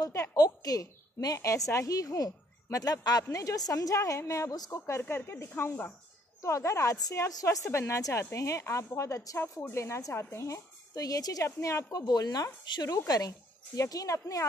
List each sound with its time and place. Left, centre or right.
0.1 s a woman's voice: left
3.3 s a woman's voice: left
5.0 s a woman's voice: left
9.6 s a woman's voice: left
11.4 s a woman's voice: left
11.9 s speech: left
12.6 s speech: left
12.9 s a woman's voice: left